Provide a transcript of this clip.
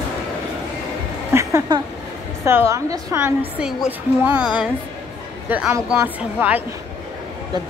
So I'm just trying to see which ones that I'm going to like the